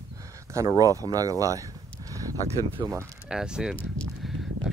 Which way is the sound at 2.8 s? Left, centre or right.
Right.